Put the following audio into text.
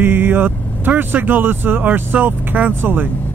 The turn signal are self-canceling.